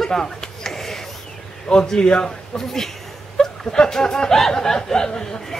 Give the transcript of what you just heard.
忘记了。忘记。